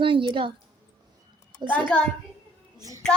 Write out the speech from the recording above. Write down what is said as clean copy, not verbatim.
Geri al. Kanka.